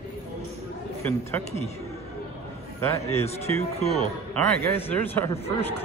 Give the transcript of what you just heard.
Kentucky. That is too cool. All right, guys, there's our first.